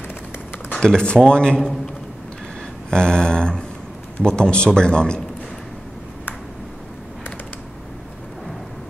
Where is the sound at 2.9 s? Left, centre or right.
Centre.